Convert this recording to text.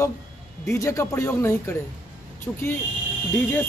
DJ का प्रयोग नहीं करें, क्योंकि डीजे।